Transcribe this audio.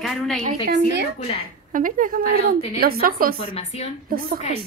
Una infección ocular. A ver, déjame ver dónde. Los ojos. Los ojos.